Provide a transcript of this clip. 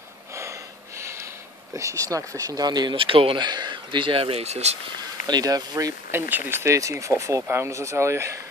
This is snag fishing down here in this corner with these aerators. I need every inch of these 13 foot 4 pounders, I tell you.